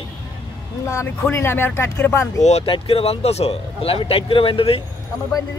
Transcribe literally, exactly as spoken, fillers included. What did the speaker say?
না, আমি খুলি না, আমি আর টাইট করে বান্ধি। ও টাইট করে বাঁধতেছো? তাহলে আমি টাইট করে বাঁধতে দিই। আমার বান্ধি।